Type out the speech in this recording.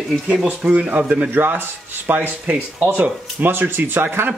A tablespoon of the Madras spice paste. Also, mustard seed. So I kind of